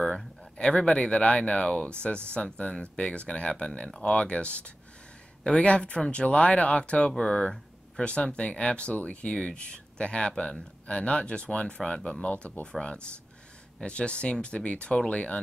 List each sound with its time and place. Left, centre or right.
0.6 s speech: centre; by 12.5 s left
13.8 s speech: left